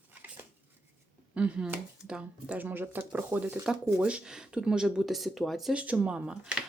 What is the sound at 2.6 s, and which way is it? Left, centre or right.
Speech, right.